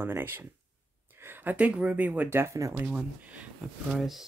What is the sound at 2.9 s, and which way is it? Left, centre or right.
Speech, centre.